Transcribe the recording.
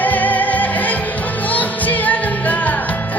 무겁지 않은가.